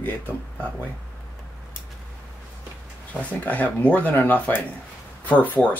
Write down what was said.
Them that way. So I think I have more than enough for a forest.